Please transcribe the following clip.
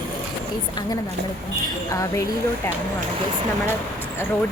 Guys, അങ്ങനെ നമ്മളിപ്പം വെളിയിലോട്ട് ഇറങ്ങുവാണ് ഗൈസ്. നമ്മൾ റോഡ്.